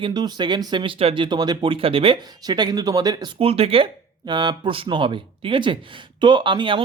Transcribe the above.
কিন্তু second semester যে তোমাদের পরীক্ষা দেবে সেটা কিন্তু তোমাদের স্কুল থেকে প্রশ্ন হবে, ঠিক আছে? তো আমি এমন।